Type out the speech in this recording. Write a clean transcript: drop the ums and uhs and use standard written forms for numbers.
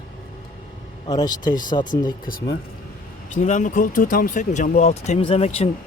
Araç tesisatındaki kısmı. Şimdi ben bu koltuğu tam sökmeyeceğim. Bu altı temizlemek için.